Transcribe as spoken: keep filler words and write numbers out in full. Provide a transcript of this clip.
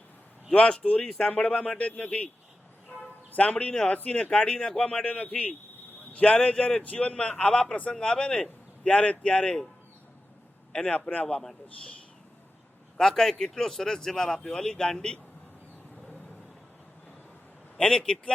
જો આ સ્ટોરી સાંભળવા માટે જ નથી, સાંભળીને હસીને કાઢી નાખવા માટે નથી. જ્યારે જ્યારે જીવનમાં આવા પ્રસંગ આવે ને ત્યારે ત્યારે એને અપનાવવા માટે છે. કાકાએ કેટલો સરસ જવાબ આપ્યો. અલી ગાંડી, એને કેટલા.